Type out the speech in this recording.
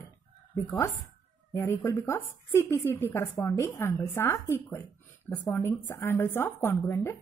Because they are equal because CPCT corresponding angles are equal. Corresponding angles of congruent